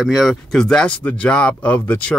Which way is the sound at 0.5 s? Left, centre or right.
Centre.